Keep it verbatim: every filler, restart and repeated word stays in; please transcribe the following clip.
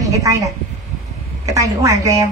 Cái tay này, cái tay nữ hoàng cho em.